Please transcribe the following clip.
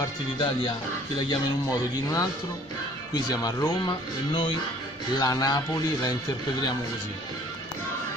Parti d'Italia chi la chiama in un modo, chi in un altro. Qui siamo a Roma e noi la Napoli la interpretiamo così.